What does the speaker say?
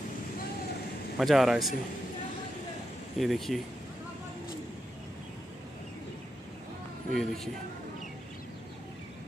मज़ा आ रहा है इसे। ये देखिए, ये देखिए।